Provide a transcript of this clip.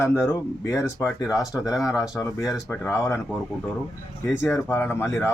అందరూ BRS party Telangana రాష్ట్రంలో BRS party రావాలని కోరుకుంటారు. కేసీఆర్ పాలన మళ్ళీ.